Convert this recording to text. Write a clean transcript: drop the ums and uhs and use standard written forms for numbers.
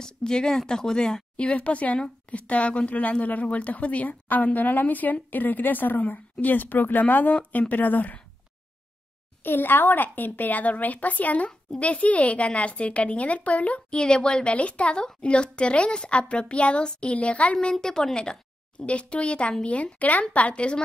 Llegan hasta Judea y Vespasiano, que estaba controlando la revuelta judía, abandona la misión y regresa a Roma, y es proclamado emperador. El ahora emperador Vespasiano decide ganarse el cariño del pueblo y devuelve al Estado los terrenos apropiados ilegalmente por Nerón. Destruye también gran parte de su